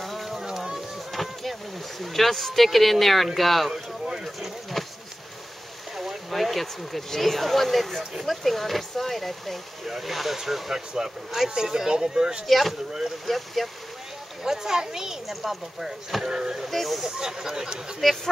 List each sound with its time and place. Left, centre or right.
0.0 s a sound: centre
0.4 s a sound: centre
1.1 s speech: centre
3.7 s a sound: centre
5.9 s speech: centre
8.0 s speech: centre
8.3 s speech: centre
12.4 s speech: centre
14.4 s speech: centre
15.2 s speech: centre
16.7 s speech: centre
17.0 s speech: centre
18.0 s speech: centre